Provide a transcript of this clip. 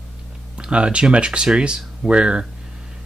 Geometric series, where